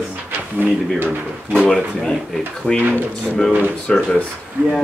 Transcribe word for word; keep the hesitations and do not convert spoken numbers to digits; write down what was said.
Need to be removed. We want it to be a clean, smooth surface. Yeah.